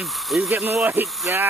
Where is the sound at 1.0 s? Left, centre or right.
Right.